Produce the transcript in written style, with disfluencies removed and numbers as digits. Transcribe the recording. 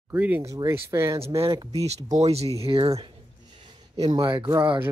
Greetings, race fans. Manic Beast Boise here in my garage.